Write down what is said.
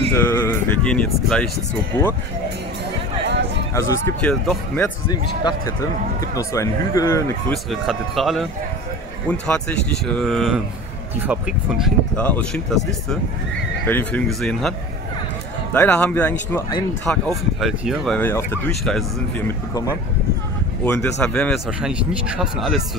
Und wir gehen jetzt gleich zur Burg. Also es gibt hier doch mehr zu sehen, wie ich gedacht hätte. Es gibt noch so einen Hügel, eine größere Kathedrale und tatsächlich die Fabrik von Schindler aus Schindlers Liste, wer den Film gesehen hat. Leider haben wir eigentlich nur einen Tag Aufenthalt hier, weil wir ja auf der Durchreise sind, wie ihr mitbekommen habt. Und deshalb werden wir es wahrscheinlich nicht schaffen, alles zu